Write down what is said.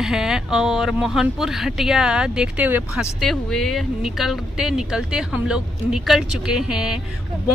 हैं और मोहनपुर हटिया देखते हुए फंसते हुए निकलते निकलते हम लोग निकल चुके हैं।